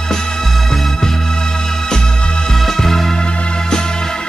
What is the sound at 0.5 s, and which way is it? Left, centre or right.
Music, centre.